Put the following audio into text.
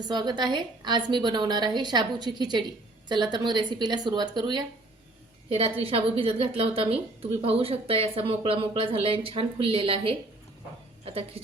स्वागत आहे. आज मी बनवणार आहे शाबूची खिचडी. चला तर मग रेसिपीला सुरुवात करूया. हे रात्री शाबू भिजत घातला होता मी. तुम्ही पाहू शकताय, असा मोकळा मोकळा झाला आणि छान फुललेला आहे. आता.